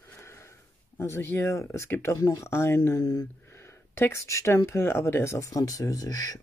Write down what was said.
Also hier, es gibt auch noch einen Textstempel, aber der ist auf Französisch.